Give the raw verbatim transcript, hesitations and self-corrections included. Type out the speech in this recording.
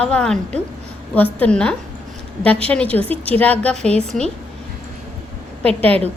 అంటూ వస్తున్న దక్షని చూసి చిరాగ్గా ఫేస్ని పెట్టాడు.